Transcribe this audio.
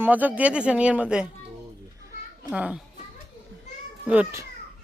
মজক দিয়ে দিছেন ইয়ের মধ্যে। হ্যাঁ, গুড।